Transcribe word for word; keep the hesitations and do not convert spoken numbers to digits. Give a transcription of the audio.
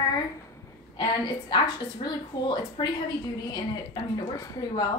And it's actually, it's really cool. It's pretty heavy duty, and it, I mean, it works pretty well.